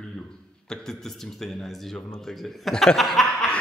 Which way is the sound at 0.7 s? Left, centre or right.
Centre.